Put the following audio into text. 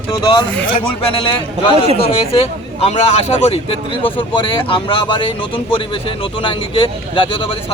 দল ফুল প্যানেলে জয়যুক্ত হয়েছে। আমরা আশা করি 33 বছর পরে আমরা আবার এই নতুন পরিবেশে নতুন আঙ্গিকে জাতীয়তাবাদী।